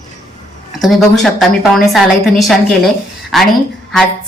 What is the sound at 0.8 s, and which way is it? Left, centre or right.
A woman's voice, centre.